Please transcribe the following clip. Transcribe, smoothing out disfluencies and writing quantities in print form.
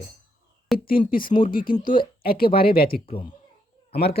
এই 3 পিস মুরগি কিন্তু একেবারে ব্যতিক্রম। আমার।